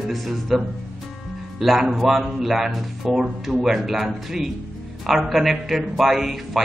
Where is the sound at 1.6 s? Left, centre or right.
Centre.